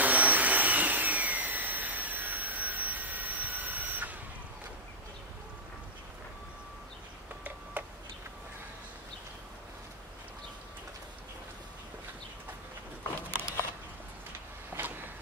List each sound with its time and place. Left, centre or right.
0.0 s vacuum cleaner: right
7.8 s tick-tock: right
13.3 s a sound: right